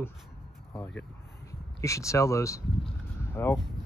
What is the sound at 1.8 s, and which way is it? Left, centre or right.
Speech, centre.